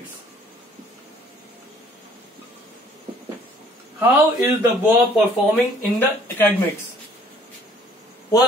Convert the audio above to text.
How is the boy performing in the academics?